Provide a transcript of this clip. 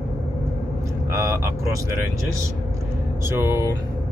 Across the ranges. So.